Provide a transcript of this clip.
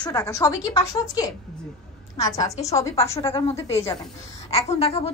টাকা। সবই কি 500 আজকে? জি। আচ্ছা, আজকে সবই 500 টাকার মধ্যে পেয়ে যাবেন। এখন দেখাবো।